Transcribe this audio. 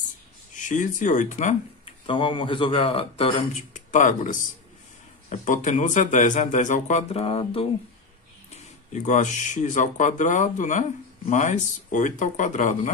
X e 8, né? Então vamos resolver a teorema de Pitágoras. A hipotenusa é 10, né? 10 ao quadrado igual a x ao quadrado, né? Mais 8 ao quadrado, né?